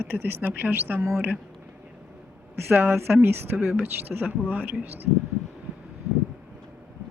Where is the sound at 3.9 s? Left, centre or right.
Right.